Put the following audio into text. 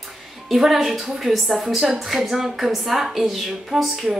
Et voilà, je trouve que ça fonctionne très bien comme ça et je pense que